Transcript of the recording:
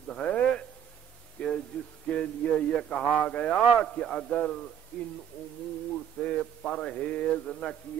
है कि जिसके लिए यह कहा गया कि अगर इन उमूर से परहेज न किया।